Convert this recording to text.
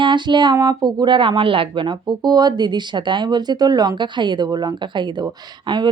আসলে আমার পুকুর আর আমার লাগবে না, পুকু ওর দিদির সাথে। আমি বলছি তোর লঙ্কা খাইয়ে দেবো, লঙ্কা খাইয়ে দেবো। আমি।